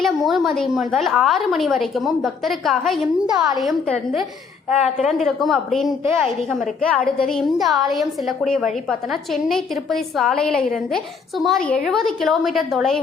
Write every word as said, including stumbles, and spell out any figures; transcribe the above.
மூணு மணி முதல் ஆறு மணி வரைக்கும் பக்தருக்காக இந்த ஆலயம் திறந்து திறந்திருக்கும் அப்படின்ட்டு ஐதீகம் இருக்குது. அடுத்தது இந்த ஆலயம் செல்லக்கூடிய வழி பார்த்தோன்னா சென்னை திருப்பதி சாலையில் இருந்து சுமார் எழுபது கிலோமீட்டர் தொலை.